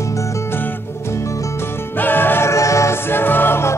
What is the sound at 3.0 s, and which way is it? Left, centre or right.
Music, left.